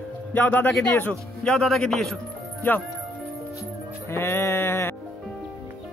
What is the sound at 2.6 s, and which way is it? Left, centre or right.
Speech, left.